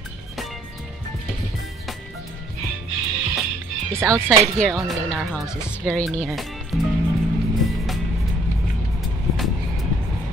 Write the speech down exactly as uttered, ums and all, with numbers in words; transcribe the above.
It's outside here only in our house. It's very near.